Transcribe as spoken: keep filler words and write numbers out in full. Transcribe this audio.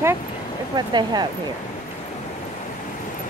Check what they have here.